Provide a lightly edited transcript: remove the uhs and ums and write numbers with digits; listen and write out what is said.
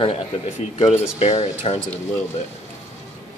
Turn it at the, if you go to this bear, it turns it a little bit.